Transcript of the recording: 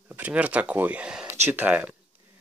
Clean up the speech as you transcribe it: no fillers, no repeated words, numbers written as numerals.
Пример такой. Читаем.